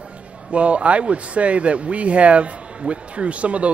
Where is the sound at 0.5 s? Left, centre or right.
Right.